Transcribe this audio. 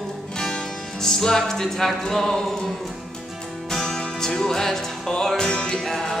Sløkti tað glóð, tú helt hoyrdi av.